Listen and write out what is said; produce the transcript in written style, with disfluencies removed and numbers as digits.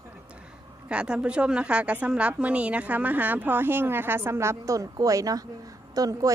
ค่ะท่านผู้ชมนะคะก็สำหรับมื้อนี้นะคะมาหาพ่อแห้งนะคะสำหรับต้นกล้วยเนาะ ต้นกล้วย